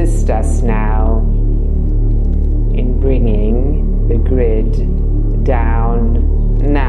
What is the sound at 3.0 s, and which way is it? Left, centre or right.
Speech, centre.